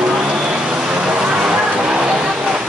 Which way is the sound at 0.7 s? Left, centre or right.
Right.